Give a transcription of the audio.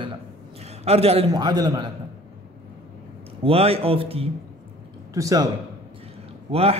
لا؟ ارجع للمعادله مالتنا، y of t تساوي 1.